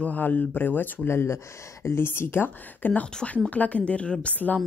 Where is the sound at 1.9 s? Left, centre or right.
Left.